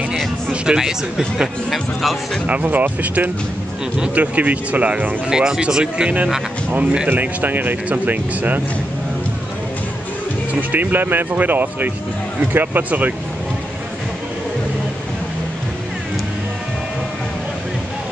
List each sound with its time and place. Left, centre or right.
0.5 s speech: centre
1.7 s speech: centre
2.4 s speech: right
5.3 s speech: centre
7.1 s speech: right
10.5 s speech: right